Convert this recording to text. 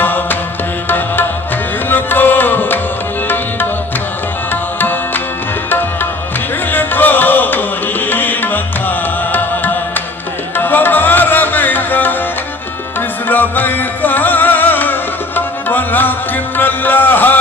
मिला, इनको वही मकाम मिला, इनको वही मकाम मिला। वमा रमैता इज़ रमैता वलाकिन्न अल्लाह।